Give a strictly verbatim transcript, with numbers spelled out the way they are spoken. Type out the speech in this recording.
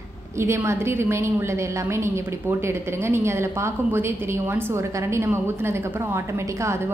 இதே மாதிரி ரிமைனிங் உள்ளது எல்லாமே நீங்கள் இப்படி போட்டு எடுத்துருங்க. நீங்கள் அதில் பார்க்கும்போதே தெரியும், ஒன்ஸ் ஒரு கரண்டி நம்ம ஊற்றுனதுக்கப்புறம் ஆட்டோமேட்டிக்காக அதுவாக.